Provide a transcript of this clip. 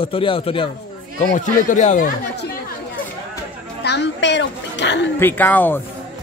Toreados, toreados. Como chile toreado. Como chile toreado. Están pero picantes. Picados.